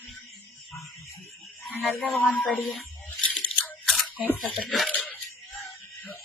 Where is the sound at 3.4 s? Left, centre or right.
Left.